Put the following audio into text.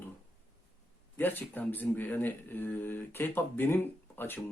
Gerçekten bizim bir yani K-pop benim açımdan.